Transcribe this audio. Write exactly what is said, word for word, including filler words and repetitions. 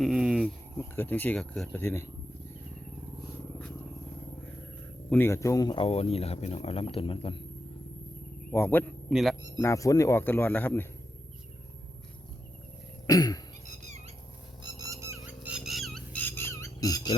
อืมมันเกิดจังซี่ก็เกิดไปที่นี่ มื้อนี้ก็จงเอาอันนี้แหละครับพี่น้องเอาลำต้นมันก่อน ออกเบิดนี่แหละหน้าฝนนี่ออกตลอดแล้วครับนี่ อืม